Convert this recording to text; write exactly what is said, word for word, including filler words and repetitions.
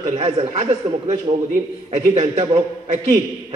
هذا الحدث. لو ما كناش موجودين أكيد هنتابعه أكيد.